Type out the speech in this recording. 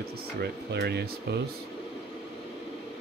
Get this the right polarity, I suppose.